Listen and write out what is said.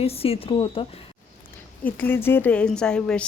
C through होतं. इथली जी range आहे.